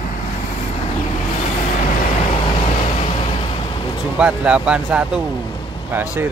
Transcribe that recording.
7481 Basir.